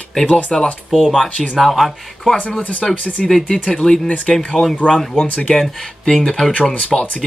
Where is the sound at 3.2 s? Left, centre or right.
Centre.